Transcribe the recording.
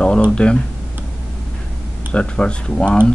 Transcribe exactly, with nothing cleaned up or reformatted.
All of them. So at first one.